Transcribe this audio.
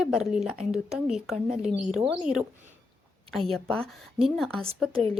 ಬರಲಿಲ್ಲ ಎಂದು ತಂಗಿ ಕಣ್ಣಲ್ಲಿ ನೀರೋ ನೀರು. ಅಯ್ಯಪ್ಪ, ನಿನ್ನ ಆಸ್ಪತ್ರೆಯಲ್ಲಿ.